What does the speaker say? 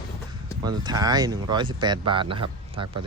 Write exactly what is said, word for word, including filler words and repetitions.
วันสุดท้าย หนึ่งร้อยสิบแปด บาทนะครับทักไป